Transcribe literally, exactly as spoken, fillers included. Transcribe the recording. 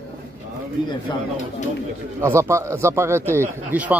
A za, pa, za parę tych Wiszwan.